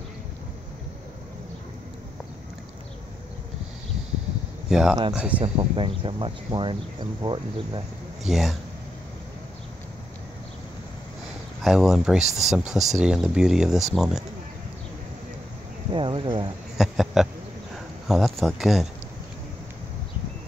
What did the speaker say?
Yeah. Sometimes the simple things are much more important than the... Yeah. I will embrace the simplicity and the beauty of this moment. Yeah, look at that. Oh, that felt good.